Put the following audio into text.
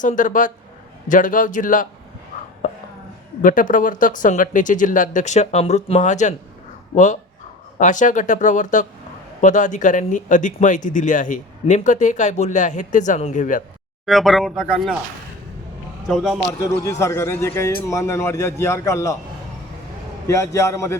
संदर्भात जळगाव जिल्हा गटप्रवर्तक संघटनेचे जिल्हाध्यक्ष अमृत महाजन व आशा गटप्रवर्तक पदाधिकाऱ्यांनी अधिक माहिती दिली आहे. नेमकं ते काय बोलले आहेत ते जाणून घेऊयात. प्रवर्तकांना 14 मार्च रोजी सरकारने जे काही मानधनवाढीचा GR काढला, त्या GRमध्ये.